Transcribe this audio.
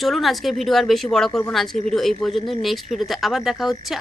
চলুন আজকের ভিডিও আর বেশি বড় করবো না, আজকের ভিডিও এই পর্যন্ত। নেক্সট ভিডিওতে আবার দেখা হচ্ছে।